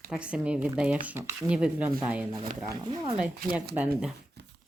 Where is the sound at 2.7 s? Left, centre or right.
Centre.